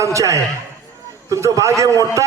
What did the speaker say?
आमचे आहे. तुमचं भाग्य मोठं.